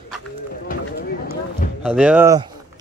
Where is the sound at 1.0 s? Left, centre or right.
Left.